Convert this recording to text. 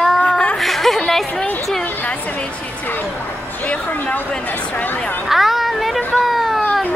Nice to meet you. Nice to meet you too. We are from Melbourne, Australia. Ah, メルボン。